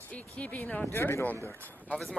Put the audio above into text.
2014. 2014. How is